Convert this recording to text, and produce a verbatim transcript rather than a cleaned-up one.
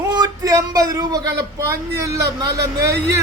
നൂറ്റി അമ്പത് രൂപ. നല്ല പഞ്ഞില്ല, നല്ല നെയ്യ്.